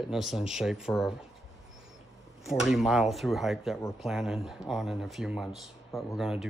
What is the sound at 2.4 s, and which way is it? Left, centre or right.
Speech, centre.